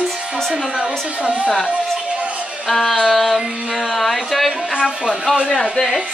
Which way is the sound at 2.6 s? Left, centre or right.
Centre.